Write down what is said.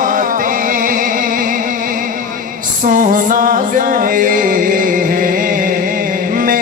बातें सुना गए हैं।